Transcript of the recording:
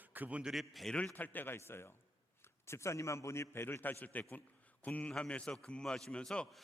그분들이 배를 탈 때가 있어요. 집사님 한 분이 배를 타실 때 군함에서 근무하시면서